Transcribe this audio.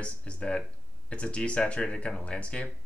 Is that it's a desaturated kind of landscape.